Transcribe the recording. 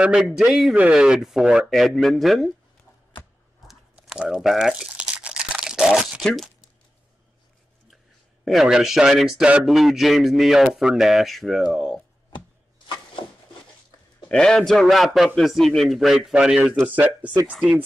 McDavid for Edmonton. Final pack. Box 2. And we got a Shining Star Blue James Neal for Nashville. And to wrap up this evening's break fun, here's the 16